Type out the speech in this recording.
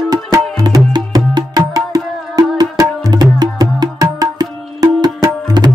তুলেছে হাজার প্রজাপতি।